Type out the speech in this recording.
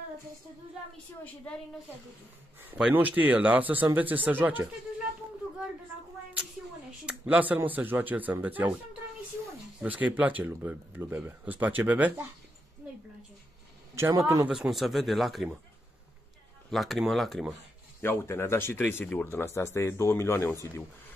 Trebuie să te duci la misiune și Dari nu se duce. Păi nu știe el, dar lasă să învețe să joace. Te duci la punctul galben, acum e misiune și Lasă-l, mă, să joace el, să învețe. Ia uite. Sunt într-o misiune. Vezi că îi place lui Bebe. Îți place, Bebe? Da, nu-i place. Ce ai, mă, tu nu vezi cum se vede? Lacrimă. Lacrimă, lacrimă. Ia uite, ne-a dat și 3 CD-uri din astea. Asta e 2 milioane un CD.